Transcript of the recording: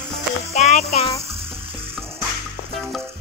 Si Tata.